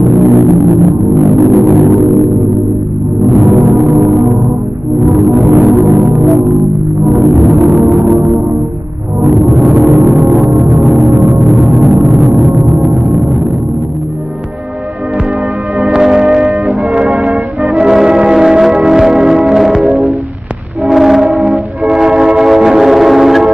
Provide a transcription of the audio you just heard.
(no speech)